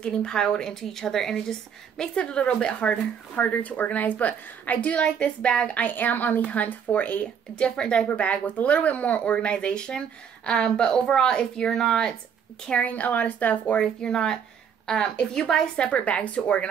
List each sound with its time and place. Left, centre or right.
0.0 s a woman's voice: centre
12.6 s a woman's voice: left